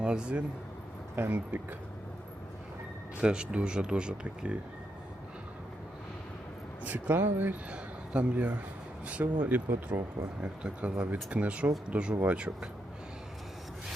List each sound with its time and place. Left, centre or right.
0.0 s speech: centre
1.1 s speech: right
3.2 s speech: centre
6.8 s speech: right
7.7 s a man's voice: centre